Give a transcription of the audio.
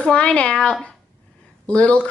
Line out, little